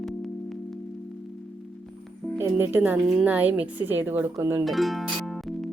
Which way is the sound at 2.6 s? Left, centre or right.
Right.